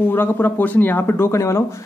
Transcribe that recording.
पूरा का पूरा पोर्शन यहाँ पे ड्रॉ करने वाला हूँ।